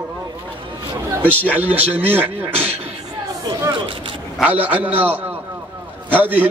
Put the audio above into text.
باش يعلم الجميع على أن هذه.